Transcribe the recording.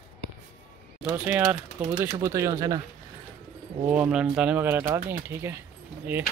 दोस्तों यार कबूतर शबूतर जो है ना वो हमने दाने वगैरह डाल दिए, ठीक है। ये।